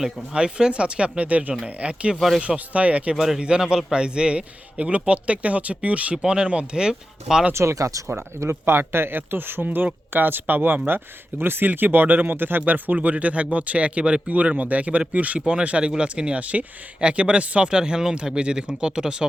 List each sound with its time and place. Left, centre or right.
0.3 s speech: right
3.2 s a man's voice: centre; by 6.1 s right
6.2 s speech: right
8.0 s speech: right
9.6 s speech: right
15.4 s speech: right
17.7 s speech: right